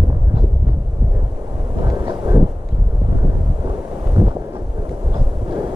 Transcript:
(no speech)